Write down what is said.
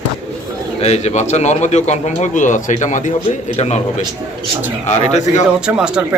এই যে বাচ্চা নর মাদিও কনফার্ম হবে, বোঝা যাচ্ছে এটা মাদি হবে, এটা নর হবে। আচ্ছা, আর এটা এটা হচ্ছে মাস্টার।